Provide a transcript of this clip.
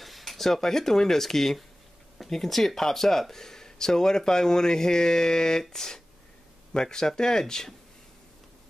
So if I hit the Windows key, you can see it pops up. So what if I want to hit Microsoft Edge?